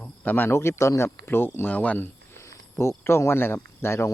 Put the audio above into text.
ประมาณ60ต้นครับปลูกเมื่อวัน ปลูกช่วงวันเลยครับได้รอง